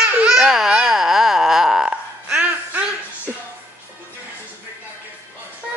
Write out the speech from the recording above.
Ah.